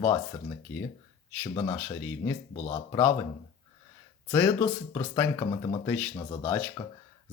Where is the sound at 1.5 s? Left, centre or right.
Centre.